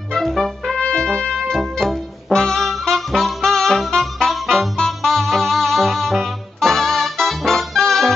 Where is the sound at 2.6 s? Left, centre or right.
Centre.